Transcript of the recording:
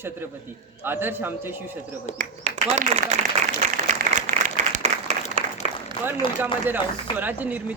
छत्रपती, आदर्श आमचे शिवछत्रपती. पर मुलकामध्ये राहून स्वराज्य निर्मिती.